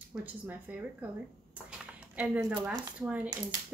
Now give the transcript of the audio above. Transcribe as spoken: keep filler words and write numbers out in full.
which is my favorite color. And then the last one is